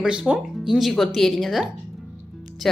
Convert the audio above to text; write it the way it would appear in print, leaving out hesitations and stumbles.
Spoon ഇഞ്ചി കൊത്തി അരിഞ്ഞത്.